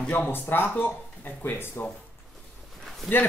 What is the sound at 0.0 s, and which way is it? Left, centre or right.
Speech, left.